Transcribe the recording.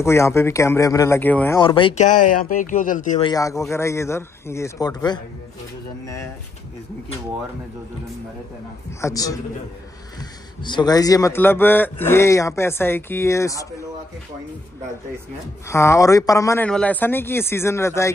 देखो यहाँ पे भी कैमरे वैमरे लगे हुए हैं। और भाई क्या है यहाँ पे, क्यों जलती है भाई आग वगैरह ये इधर ये स्पॉट पे? जो जो जन ने इनकी वॉर में जो जो जन मरे थे ना। अच्छा। सो गाइज ये मतलब ये यहाँ पे ऐसा है कि ये यहाँ पे लोग आके कॉइन डालते हैं इसमें। हाँ, और ये परमानेंट वाला, ऐसा नहीं कि ये सीजन रहता है।